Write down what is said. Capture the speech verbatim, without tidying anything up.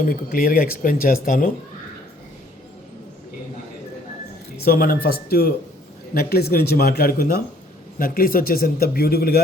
మీకు క్లియర్గా ఎక్స్ప్లెయిన్ చేస్తాను. సో మనం ఫస్ట్ నెక్లెస్ గురించి మాట్లాడుకుందాం. నెక్లెస్ వచ్చేసి ఎంత బ్యూటిఫుల్గా.